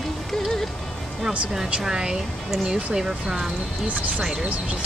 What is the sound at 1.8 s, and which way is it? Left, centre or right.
Speech, centre.